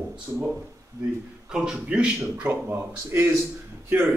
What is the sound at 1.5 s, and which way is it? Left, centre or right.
Speech, centre.